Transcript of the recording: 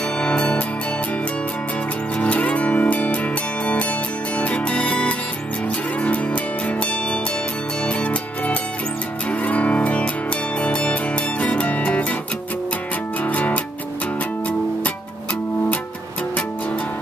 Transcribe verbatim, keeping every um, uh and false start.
(no speech)